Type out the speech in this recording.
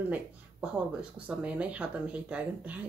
Wax walba isku sameynay, hadda maxay taagan tahay?